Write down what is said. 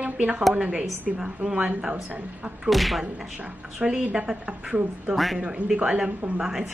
Yung pinakauna guys, di ba? Yung 1,000. Approval na siya. Actually, dapat approved to, pero hindi ko alam kung bakit.